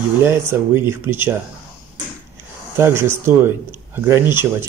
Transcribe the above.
Является вывих плеча. Также стоит ограничивать.